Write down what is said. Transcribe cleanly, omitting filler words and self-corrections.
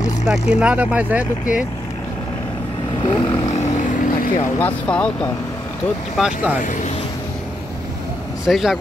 Isso daqui nada mais é do que aqui, ó, o asfalto, ó, todo debaixo d'água. Vocês já